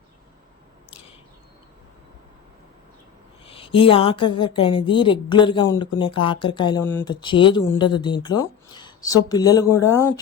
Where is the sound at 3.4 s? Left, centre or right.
Centre.